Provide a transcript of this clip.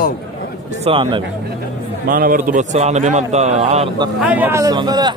بالصلاة على النبي. معنا برضو بالصلاة على النبي مرضى عار ضخم بالصلاة على النبي.